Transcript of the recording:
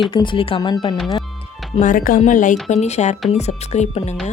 இருக்குன்னு சொல்லி கமெண்ட் பண்ணுங்கள். மறக்காமல் லைக் பண்ணி, ஷேர் பண்ணி, சப்ஸ்கிரைப் பண்ணுங்கள்.